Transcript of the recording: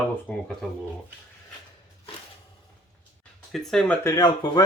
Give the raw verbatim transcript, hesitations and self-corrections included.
Каталогу. Під цей матеріал.